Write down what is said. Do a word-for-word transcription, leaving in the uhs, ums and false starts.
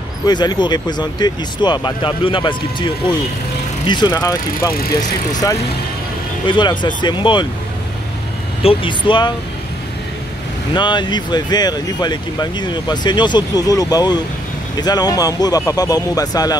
Oyo ezali koreprésente histoire, batableau na basculpture oyo biso na art Kimbangu bien sûr tosali, oyo ezolakisa symbole to histoire na livre vert, livre ya Kimbanguisme, parce que nyonso tozoloba oyo eza nango mambo oyo bapapa bango basala.